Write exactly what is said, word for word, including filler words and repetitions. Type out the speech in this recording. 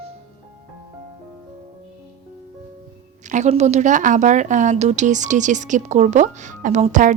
এখন বন্ধুরা আবার দুটি স্টিচ স্কিপ করব এবং থার্ড।